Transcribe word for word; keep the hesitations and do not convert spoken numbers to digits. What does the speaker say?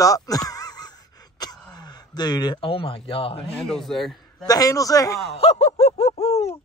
Stop. Dude, oh my God. The handle's there. The handle's there. Wow.